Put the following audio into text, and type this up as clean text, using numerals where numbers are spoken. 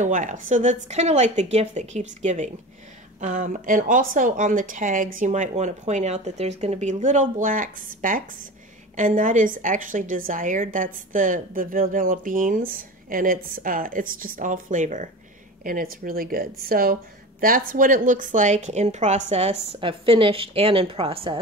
A while. So that's kind of like the gift that keeps giving. And also on the tags, you might want to point out that there's going to be little black specks, and that is actually desired. That's the vanilla beans, and it's just all flavor, and it's really good. So that's what it looks like in process, finished and in process.